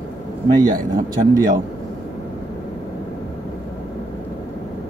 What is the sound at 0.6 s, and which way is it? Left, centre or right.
Speech, centre.